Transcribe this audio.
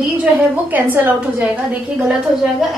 जो है वो कैंसिल आउट हो जाएगा, देखिए गलत हो जाएगा।